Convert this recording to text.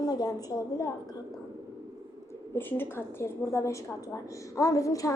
Da gelmiş olabilir alt kattan. Üçüncü kattayız. Burada beş kat var. Ama bizim